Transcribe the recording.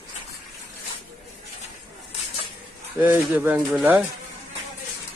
এই যে ব্যাঙগুলা।